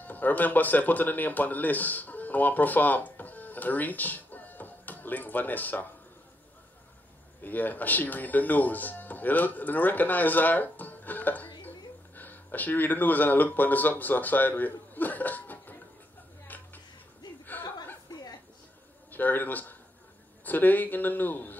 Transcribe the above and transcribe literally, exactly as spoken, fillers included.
I remember I said putting the name on the list. I don't want to perform. And I reach, link Vanessa. Yeah, and she read the news. You know, you recognize her? And she read the news and I look on the something so sideways. She read the news. Today in the news.